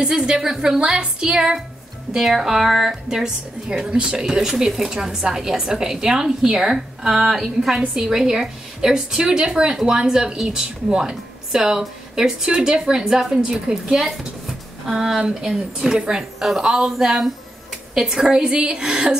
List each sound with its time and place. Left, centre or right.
0.0 s a woman's voice: centre
2.1 s a woman's voice: centre